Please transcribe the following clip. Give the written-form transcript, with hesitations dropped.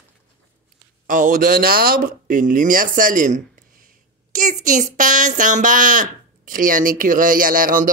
En haut d'un arbre, une lumière s'allume. Qu'est-ce qui se passe en bas? Crie un écureuil à l'air endormi.